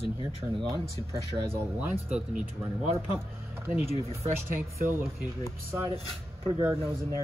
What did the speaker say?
In here, turn it on. It's going to pressurize all the lines without the need to run your water pump. Then you do have your fresh tank fill located right beside it. Put a garden hose in there.